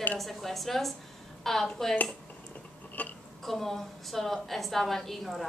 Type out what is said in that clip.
De los secuestros, pues como solo estaban ignorados.